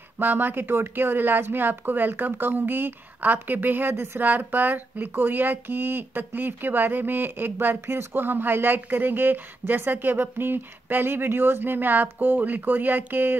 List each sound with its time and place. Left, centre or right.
0.2 s a woman's voice: right